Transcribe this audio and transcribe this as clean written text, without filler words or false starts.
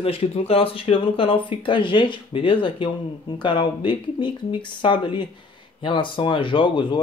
Se não é inscrito no canal, se inscreva no canal, fica a gente, beleza? Aqui é um canal meio que mixado ali em relação a jogos ou